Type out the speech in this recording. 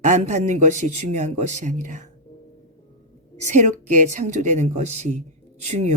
안 받는 것이 중요한 것이 아니라 새롭게 창조되는 것이 중요.